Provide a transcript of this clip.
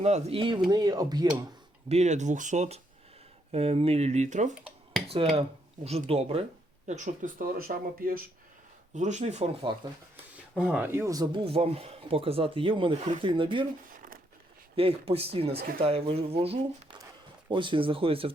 І в неї об'єм біля 200 мл. Це вже добре, якщо ти з товаришами п'єш. Зручний форм-фактор. Ага, і забув вам показати, є в мене крутий набір. Я їх постійно з Китаю вожу. Ось він знаходиться в